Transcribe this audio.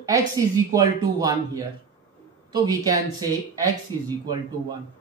X is equal to 1 here. So we can say x is equal to 1.